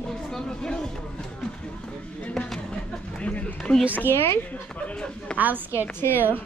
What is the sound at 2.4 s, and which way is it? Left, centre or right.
Speech, centre.